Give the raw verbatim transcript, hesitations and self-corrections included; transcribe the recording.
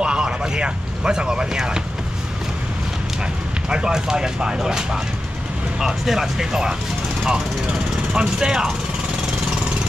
吼，老板兄，我送老板兄来，来，来大刷盐巴，落来巴，哦，这块嘛一块多啦，哦，哦，毋是这哦。